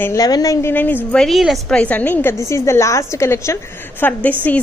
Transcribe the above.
1199 is very less price అండి. ఇంకా this is the last collection for this season.